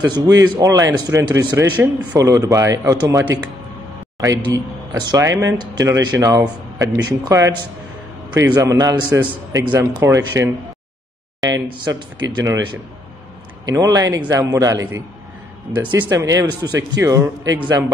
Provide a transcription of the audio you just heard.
With online student registration followed by automatic ID assignment, generation of admission cards, pre-exam analysis, exam correction, and certificate generation. In online exam modality, the system enables to secure exam.